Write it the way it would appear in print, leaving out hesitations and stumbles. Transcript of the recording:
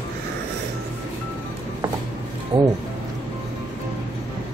오.